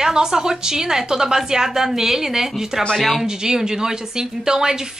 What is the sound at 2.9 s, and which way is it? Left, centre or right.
Speech, centre.